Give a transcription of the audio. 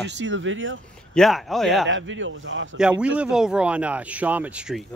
You see the video? Yeah. Oh, yeah. That video was awesome. Yeah, we live over on Shawmut Street.